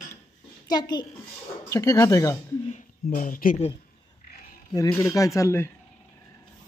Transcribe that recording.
चक्की. चक्की खाते का? बरं, ठीक आहे. तर इकडे काय चाललंय?